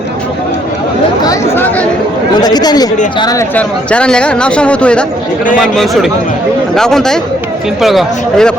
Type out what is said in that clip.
कोणता किती आणले? चार आणले, चार. चार आणले का? नाव सांग तू एकदा. हनुमान बनसोडे. गाव कोणतं आहे? पिंपळगाव. एकदा.